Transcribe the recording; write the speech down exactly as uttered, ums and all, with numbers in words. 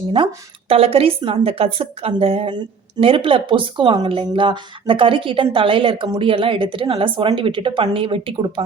தலைக்கறி அந்த கசுக் அந்த நெருப்பில் பொசுக்குவாங்க இல்லைங்களா, அந்த கறிக்கிட்ட அந்த தலையில் இருக்க முடியெல்லாம் எடுத்துகிட்டு நல்லா சுரண்டி விட்டுட்டு பண்ணி வெட்டி கொடுப்பாங்க.